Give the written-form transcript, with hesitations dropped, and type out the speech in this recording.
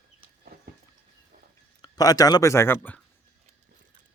พระอาจารย์เราไปใส่ครับ